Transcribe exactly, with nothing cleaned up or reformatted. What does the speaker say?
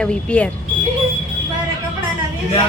નવી પેર. મારે કપડાના.